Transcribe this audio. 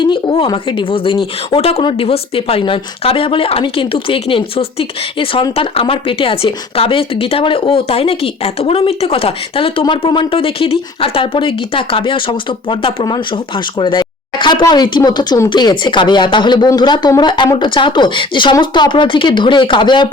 ও আমাকে ডিভোর্স দেয়নি, ওটা কোনো ডিভোর্স পেপারই নয়। কাবেয়া বলে, আমি কিন্তু প্রেগনেন্ট, স্বস্তিক এ সন্তান আমার পেটে আছে। গীতা বলে, ও তাই নাকি, এত বড় মিথ্যে কথা, তাহলে তোমার প্রমাণটাও দেখিয়ে দিই। আর তারপরে গীতা কাবেয়া সমস্ত পর্দা প্রমাণ সহ ফাঁস করে দেয়। দেখার পর রীতিমতো চমকে গেছে কাবেয়া। তাহলে বন্ধুরা, তোমরা এমনটা চাও তো যে সমস্ত অপরাধীকে ধরে কাবেয়ার